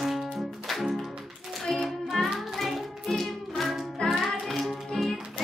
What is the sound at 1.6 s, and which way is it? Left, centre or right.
Music, centre.